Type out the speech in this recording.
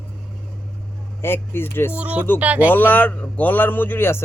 এক piece dress, শুধু গলার মজুরি আছে।